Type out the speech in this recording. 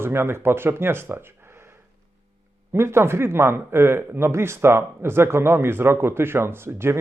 Rozumianych potrzeb nie stać. Milton Friedman, noblista z ekonomii z roku